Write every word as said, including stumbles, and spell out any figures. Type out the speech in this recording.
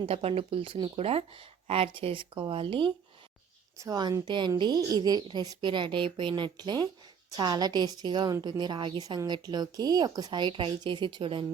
చింతపండు పులుసుని కూడా యాడ్ చేసుకోవాలి. సో అంతే అండి, ఇది రెసిపీ రెడీ అయిపోయినట్లే. చాలా టేస్టీగా ఉంటుంది రాగి సంగటిలోకి. ఒకసారి ట్రై చేసి చూడండి.